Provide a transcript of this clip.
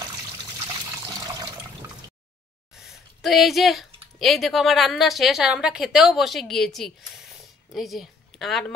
তো এই যে এই দেখো আমার রান্না শেষ, আর আমরা খেতেও বসে গিয়েছি। এই যে আর।